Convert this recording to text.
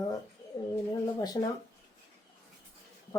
ഇങ്ങനെയുള്ള ഭക്ഷണം.